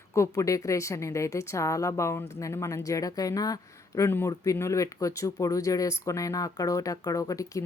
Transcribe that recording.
కొప్పు decoration ఇదైతే చాలా బాగుంటుందండి. మనం జడకైనా 2-3 పిన్నులు పెట్టుకోవచ్చు. పొడుగు జడ వేసుకొని అయినా అక్కడొకటి అక్కడొకటి.